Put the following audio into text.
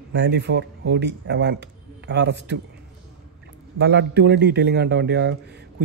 94 Audi Avant RS2. നല്ല അടിപൊളി detailing കണ്ട വണ്ടി. ആ.